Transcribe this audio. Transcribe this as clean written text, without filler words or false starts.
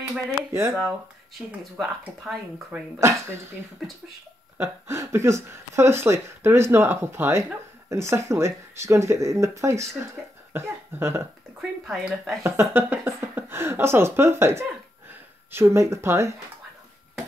Are you ready? Yeah. So she thinks we've got apple pie and cream, but it's going to be in for a bit of a shock. Because firstly, there is no apple pie. Nope. And secondly, she's going to get it in the face. She's going to get, yeah, a cream pie in her face. Yes. That sounds perfect. Yeah. Should we make the pie? Yeah, why not?